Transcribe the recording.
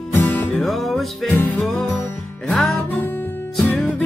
You're always faithful, and I want to be.